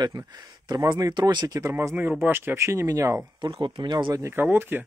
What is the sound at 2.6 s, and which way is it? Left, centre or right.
Speech, right.